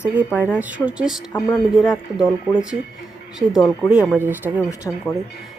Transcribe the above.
থেকেই পাই না। So just আমরা নিজেরা একটা দল করেছি, সেই দল করেই আমরা জিনিসটাকে অনুষ্ঠান করি।